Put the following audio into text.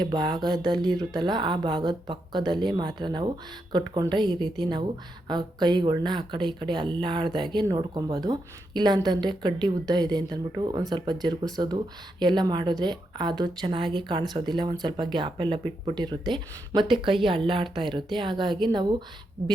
ಭಾಗದಲ್ಲಿರುತ್ತಲ್ಲ, ಆ ಭಾಗದ ಪಕ್ಕದಲ್ಲೇ ಮಾತ್ರ ನಾವು ಕಟ್ಕೊಂಡ್ರೆ ಈ ರೀತಿ ನಾವು ಕೈಗಳ್ನ ಆ ಕಡೆ ಈ ಕಡೆ ಅಲ್ಲಾಡ್ದಾಗೆ ನೋಡ್ಕೊಬೋದು. ಇಲ್ಲಾಂತಂದರೆ ಕಡ್ಡಿ ಉದ್ದ ಇದೆ ಅಂತಂದ್ಬಿಟ್ಟು ಒಂದು ಸ್ವಲ್ಪ ಜರುಗಿಸೋದು ಎಲ್ಲ ಮಾಡಿದ್ರೆ ಅದು ಚೆನ್ನಾಗಿ ಕಾಣಿಸೋದಿಲ್ಲ, ಒಂದು ಸ್ವಲ್ಪ ಗ್ಯಾಪೆಲ್ಲ ಬಿಟ್ಬಿಟ್ಟಿರುತ್ತೆ ಮತ್ತು ಕೈ ಅಲ್ಲಾಡ್ತಾ ಇರುತ್ತೆ. ಹಾಗಾಗಿ ನಾವು.